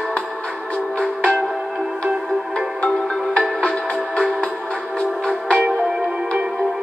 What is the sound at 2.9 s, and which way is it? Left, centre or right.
Music, centre.